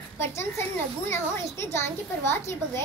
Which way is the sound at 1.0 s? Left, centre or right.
Left.